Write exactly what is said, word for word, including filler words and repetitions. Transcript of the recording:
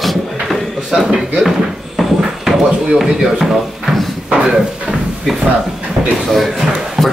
What's up? You good? I watch all your videos, you know. Yeah, big fan. So.